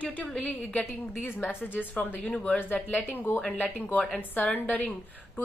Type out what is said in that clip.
Intuitively getting these messages from the universe that letting go and letting God and surrendering to